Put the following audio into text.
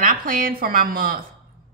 When I plan for my month,